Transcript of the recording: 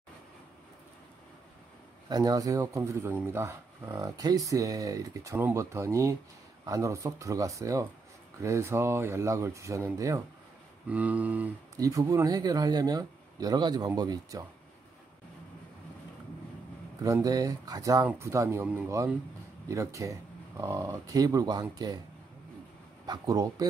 안녕하세요, 컴스리존입니다. 케이스에 이렇게 전원 버튼이 안으로 쏙 들어갔어요. 그래서 연락을 주셨는데요. 이 부분을 해결하려면 여러 가지 방법이 있죠. 그런데 가장 부담이 없는 건 이렇게 케이블과 함께 밖으로 빼.